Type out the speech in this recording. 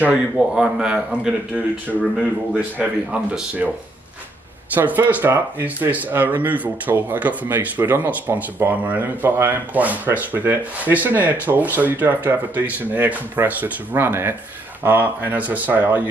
Show you what I'm going to do to remove all this heavy underseal. So first up is this removal tool I got from Eastwood. I'm not sponsored by them or anything, but I am quite impressed with it. It's an air tool, so you do have to have a decent air compressor to run it. And as I say, I